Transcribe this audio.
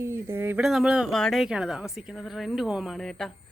ഇവിടെ നമ്മൾ വാടകയ്ക്കാണ് താമസിക്കുന്നത്, റെൻറ്റ് ഹോമാണ് കേട്ടോ.